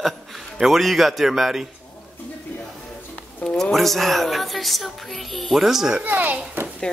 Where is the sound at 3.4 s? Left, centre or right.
Centre.